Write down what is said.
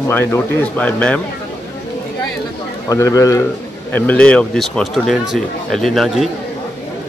My notice by ma'am, Honorable MLA of this constituency, Elina ji.